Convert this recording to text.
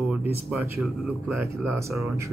this battery look like it lasts around 3